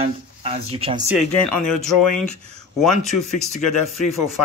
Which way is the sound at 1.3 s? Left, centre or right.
Left.